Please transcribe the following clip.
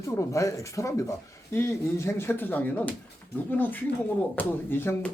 적으로 나의 엑스트라입니다. 이 인생 세트장에는 누구나 주인공으로 그 인생.